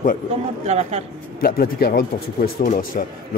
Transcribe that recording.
Bueno, ¿Cómo trabajar? Platicaron, por supuesto, los